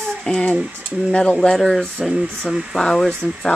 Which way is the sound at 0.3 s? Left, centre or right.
Left.